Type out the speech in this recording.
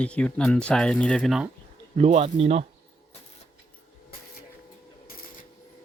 คิวอันใส่นี่เลยพี่น้องลวดนี่เนาะ